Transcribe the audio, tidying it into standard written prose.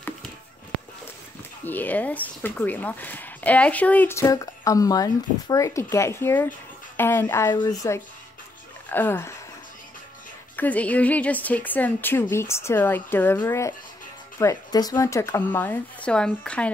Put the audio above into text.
Yes, from Koreamall. It actually took a month for it to get here, and I was like, ugh. Because it usually just takes them 2 weeks to like deliver it, but this one took a month, so I'm kind